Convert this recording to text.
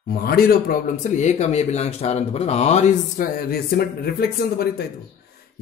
ಮಾಡಿರೋ ಪ್ರಾಬ್ಲಮ್ಸಲ್ಲಿ A comma A belongs to R ಅಂತ ಬರೆದ್ರೆ R is reflexive ಅಂತ ಬರೀತಾ ಇದ್ವು.